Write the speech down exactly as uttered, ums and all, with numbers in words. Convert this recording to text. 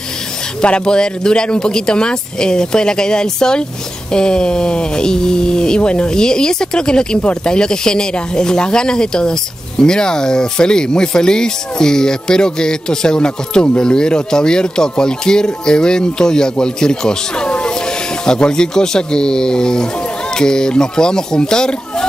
Para poder durar un poquito más eh, después de la caída del sol. Eh, y, y bueno, y, y eso creo que es lo que importa y lo que genera, las ganas de todos. Mira, feliz, muy feliz, y espero que esto sea una costumbre. El vivero está abierto a cualquier evento y a cualquier cosa. A cualquier cosa que, que nos podamos juntar.